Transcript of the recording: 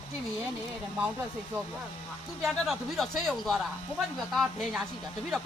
တင်မရဲနဲ့တဲ့မောင်အတွက်စိတ်လျှော့ပြီးသူပြန်တက်တော့တပည့်တော်ဆေးရုံသွားတာဟိုဘက်ဒီဘက်ကားဘယ်ညာရှိတာတပည့်တော်။